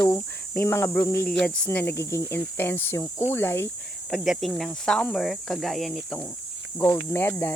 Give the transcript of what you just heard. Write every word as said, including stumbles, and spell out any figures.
May mga bromeliads na nagiging intense yung kulay pagdating ng summer, kagaya nitong gold medal.